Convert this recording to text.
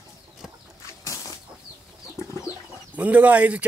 ముందుగా 5.